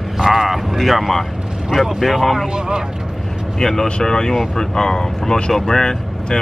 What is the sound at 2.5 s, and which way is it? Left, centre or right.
Speech, right.